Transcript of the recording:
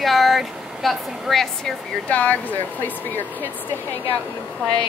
Yard. Got some grass here for your dogs or a place for your kids to hang out and play.